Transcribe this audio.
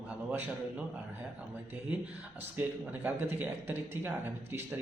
ভালোবাসা রইল। আর হ্যাঁ, আমি দেখি আজকে মানে কালকে থেকে 1 তারিখ থেকে আগামী 30 তারিখ।